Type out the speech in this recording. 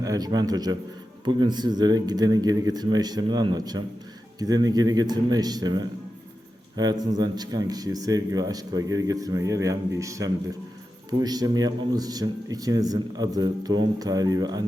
Ercüment Hoca. Bugün sizlere gideni geri getirme işlemini anlatacağım. Gideni geri getirme işlemi hayatınızdan çıkan kişiyi sevgi ve aşkla geri getirmeye yarayan bir işlemdir. Bu işlemi yapmamız için ikinizin adı, doğum tarihi ve anne